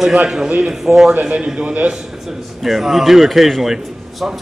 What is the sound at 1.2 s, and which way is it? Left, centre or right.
Speech, centre.